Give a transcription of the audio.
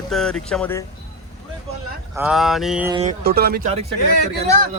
तर रिक्षामध्ये आणि टोटल आम्ही चार रिक्षा केल्या.